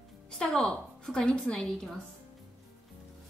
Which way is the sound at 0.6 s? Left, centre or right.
Centre.